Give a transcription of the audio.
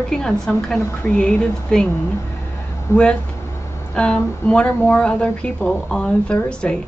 Working on some kind of creative thing with one or more other people on Thursday.